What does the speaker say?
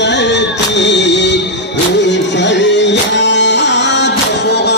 करती हुई फरियाद।